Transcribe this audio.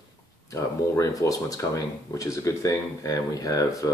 More reinforcements coming, which is a good thing, and we have